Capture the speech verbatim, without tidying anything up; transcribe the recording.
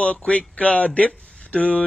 A quick uh, dip to.